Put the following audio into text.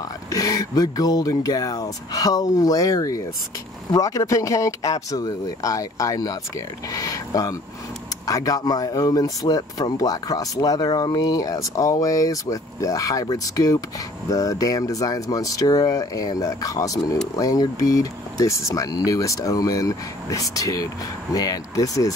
The Golden Gals. Hilarious. Rocking a pink hank? Absolutely. I'm not scared. I got my Omen slip from Black Cross Leather on me, as always, with the hybrid scoop, the Damn Designs Monstera, and a Cosmonaut lanyard bead. This is my newest Omen. This dude, man, this is